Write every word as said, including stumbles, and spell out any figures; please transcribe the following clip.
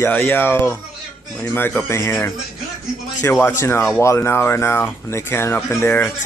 Yo, yo, Money Mike up in here. Here watching uh, Wild 'N Out right now. Nick Cannon up in there.